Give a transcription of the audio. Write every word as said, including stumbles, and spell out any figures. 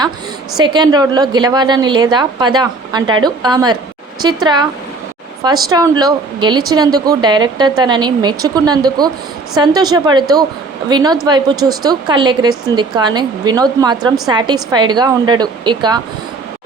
Second రౌండ్లో గెలవాలని లేదా? పద అంటాడు అమర్. చిత్ర ఫస్ట్ రౌండ్లో గెలిచినందుకు, డైరెక్టర్ తనని మెచ్చుకున్నందుకు సంతోషపడుతూ వినోద్ వైపు చూస్తూ కళ్ళెగరేస్తుంది. కానీ వినోద్ మాత్రం సాటిస్ఫైడ్గా ఉండడు. ఇక.